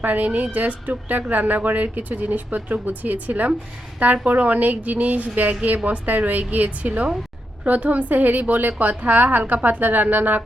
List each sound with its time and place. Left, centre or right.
0.0 s a woman's voice: right